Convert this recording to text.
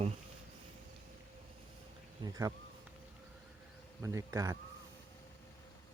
นี่ครับ บรรยากาศ